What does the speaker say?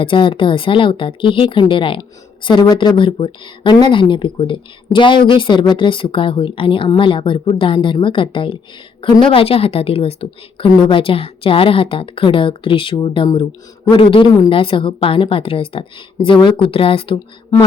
याचा अर्थ असा लावतात की हे खंडेराया, सर्वत्र भरपूर अन्नधान्य पिकू दे, ज्यायोगे सर्वत्र सुकाळ होईल आणि आम्हाला भरपूर दानधर्म करता येईल. खंडोबाच्या हातातील वस्तू. खंडोबाच्या चार हातात खडग, त्रिशूळ, डमरू व रुधिरमुंडासह पानपात्र असतात. जवळ कुत्रा असतो.